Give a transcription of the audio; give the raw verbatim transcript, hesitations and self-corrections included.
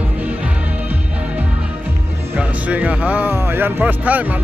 Ga swing ha yan first time.